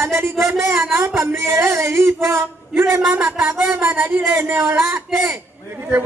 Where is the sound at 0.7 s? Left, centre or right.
Right.